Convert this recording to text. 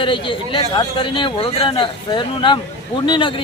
રહી છે. એટલે ખાસ કરીને વડોદરા શહેરનું નામ પૂરની નગરી.